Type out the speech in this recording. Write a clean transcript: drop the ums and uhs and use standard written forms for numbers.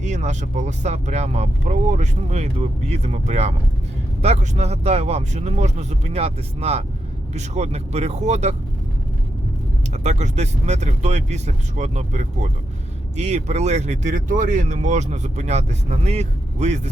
І наша полоса прямо або праворуч, ну, ми їдемо прямо. Також нагадаю вам, що не можна зупинятись на пішохідних переходах, а також 10 метрів до і після пішохідного переходу. І прилеглій території не можна зупинятись на них, виїзди.